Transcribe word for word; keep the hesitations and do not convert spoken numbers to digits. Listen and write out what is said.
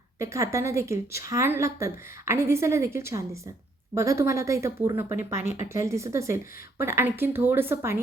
ते खाताना देखील छान लागतात आणि दिसायला देखील छान दिसतात. बघा, तुम्हाला आता इथं पूर्णपणे पाणी आटलेलं दिसत असेल, पण आणखीन थोडंसं पाणी.